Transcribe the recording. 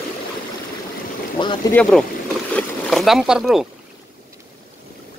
Mati dia bro. Terdampar bro.